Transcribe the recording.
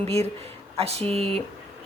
अशी.